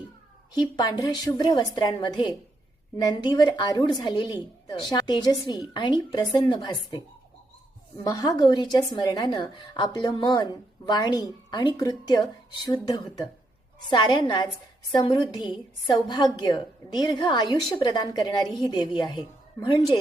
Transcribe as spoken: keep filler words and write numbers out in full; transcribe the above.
ही पांढऱ्या शुभ्र वस्त्रांमध्ये नंदीवर आरूढ झालेली तेजस्वी आणि प्रसन्न भासते. महागौरीच्या स्मरणानं आपलं मन, वाणी आणि कृत्य शुद्ध होतं. साऱ्यांनाच समृद्धी, सौभाग्य, दीर्घ आयुष्य प्रदान करणारी ही देवी आहे. म्हणजे.